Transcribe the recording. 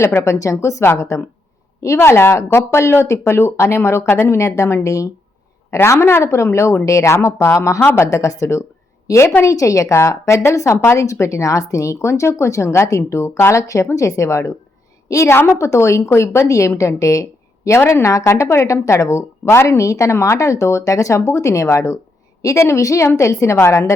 ప్రపంచంకు స్వాగతం. ఇవాళ గొప్పల్లో తిప్పలు అనే మరో కథను వినేద్దామండి. రామనాథపురంలో ఉండే రామప్ప మహాబద్ధకస్తుడు. ఏ పని చెయ్యక పెద్దలు సంపాదించి పెట్టిన ఆస్తిని కొంచెం కొంచెంగా తింటూ కాలక్షేపం చేసేవాడు. ఈ రామప్పతో ఇంకో ఇబ్బంది ఏమిటంటే, ఎవరన్నా కంటపడటం తడవు వారిని తన మాటలతో తెగ చంపుకు తినేవాడు. ఇతని విషయం తెలిసిన వారందరూ.